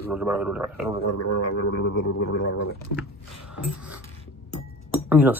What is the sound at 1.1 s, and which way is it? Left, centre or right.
Speech, left.